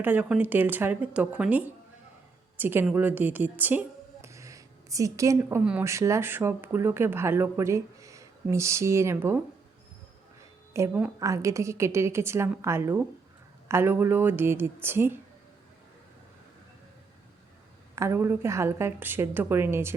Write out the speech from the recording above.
যখনই তেল ছাড়বে তখনই চিকেনগুলো দিয়ে দিচ্ছি। চিকেন ও মশলা সবগুলোকে ভালো করে মিশিয়ে নেব এবং আগে থেকে কেটে রেখেছিলাম আলুগুলোও দিয়ে দিচ্ছি। আলুগুলোকে হালকা একটু সেদ্ধ করে নিয়েছিলাম।